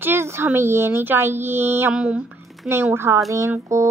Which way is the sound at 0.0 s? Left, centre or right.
Right.